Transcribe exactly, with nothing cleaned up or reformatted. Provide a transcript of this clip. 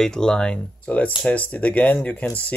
Line. So let's test it again. You can see.